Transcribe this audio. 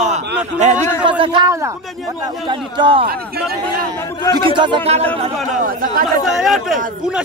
Nikikosekana utanitoa. Nikikosekana utanitoa. Sakaja yote.